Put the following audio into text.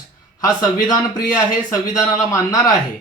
हा संविधानप्रिय आहे, संविधानाला मानणार आहे.